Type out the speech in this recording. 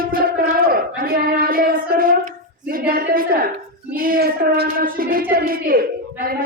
पुढे करावं आणि आलेल्या सर्व विद्यार्थ्यांचा मी सर्वांना शुभेच्छा देते आणि.